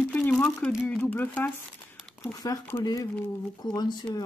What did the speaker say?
Ni plus ni moins que du double face pour faire coller vos couronnes sur.